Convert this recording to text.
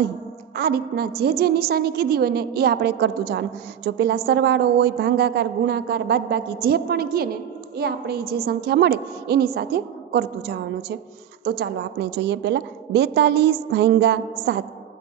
અહીં આ રીતના જે જે નિશાની કીધી હોય ને એ આપણે કરતું જવાનું. જો પેલા સરવાળો હોય, ભાંગાકાર, ગુણાકાર, બાદબાકી જે પણ કહે ને એ આપણે જે સંખ્યા મળે એની સાથે કરતું જવાનું છે. તો ચાલો આપણે જોઈએ પહેલાં 42 ભાંગા 7.